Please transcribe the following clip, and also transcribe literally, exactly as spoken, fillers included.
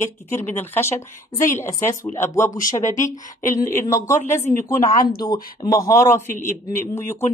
كتير من الخشب زي الأساس والأبواب والشبابيك. النجار لازم يكون عنده مهارة في الإب- يكون.